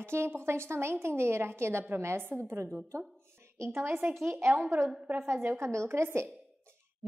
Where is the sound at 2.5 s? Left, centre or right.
Right.